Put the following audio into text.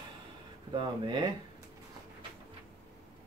그 다음에.